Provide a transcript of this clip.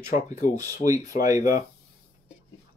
Tropical sweet flavour.